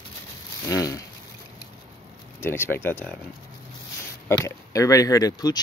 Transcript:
Didn't expect that to happen. Okay, everybody heard of Pucci?